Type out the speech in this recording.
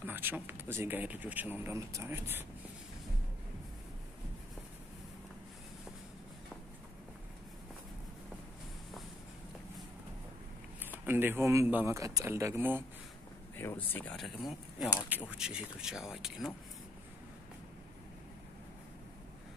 ናቸው። እዚህ ጋር የልጆች ነው እንደምታዩት። እንዲሁም በመቀጠል ደግሞ ይኸው እዚህ ጋር ደግሞ የአዋቂዎች የሴቶች የአዋቂ ነው።